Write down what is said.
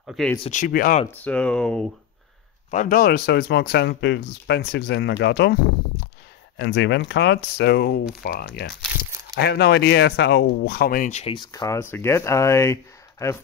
Okay, it's a chibi art, so $5, so it's more expensive than Nagato and the event card, so far, yeah. I have no idea how many chase cards to get. I have